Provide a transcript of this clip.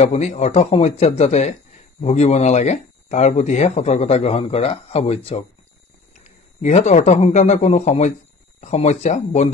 আপুনি অৰ্থ সমস্যাত যাতে ভুগিব নালাগে, তাৰ প্ৰতিহে সতৰ্কতা গ্ৰহণ কৰা আৱশ্যক। গৃহত অৰ্থ সংক্ৰান্ত কোনো সমস্যা, বন্ধু।